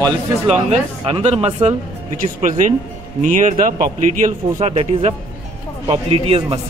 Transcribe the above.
Pollicis longus, another muscle which is present near the popliteal fossa, that is a popliteus muscle.